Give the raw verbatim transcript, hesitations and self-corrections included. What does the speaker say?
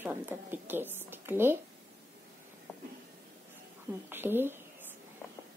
From the biggest clay. From clay.